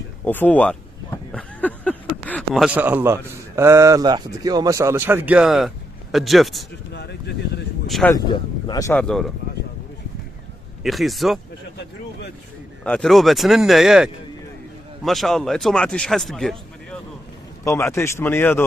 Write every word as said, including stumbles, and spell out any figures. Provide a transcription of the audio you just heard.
وفوار. ما شاء الله. آه الله يحفظك. يو ما شاء الله. شحال كا الجفت؟ شحال كا؟ عشرة دورو. يخيزو؟ آه تروبه تننا ياك. ما شاء الله. تو ما عطيش شحال تلقى؟ تو ما عطيش ثمانية دورو.